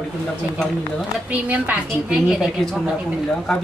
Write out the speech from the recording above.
के अंदर आपको मिल जाएगा। मतलब प्रीमियम पैकिंग है, प्रीमियम पैकेज के अंदर आपको मिलेगा। काफी।